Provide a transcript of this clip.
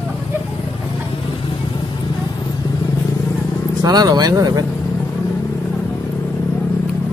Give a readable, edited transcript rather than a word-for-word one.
Sana lo main sana, Pet.